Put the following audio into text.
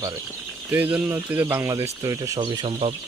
পারে। তো এই জন্য হচ্ছে যে বাংলাদেশ তো এটা সবই সম্ভব।